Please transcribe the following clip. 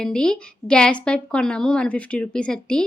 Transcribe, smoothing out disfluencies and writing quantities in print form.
అండి. Gas pipe కొన్నాము 150 rupees అట్టి.